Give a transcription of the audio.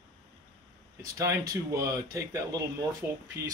It's time to take that little Norfolk piece.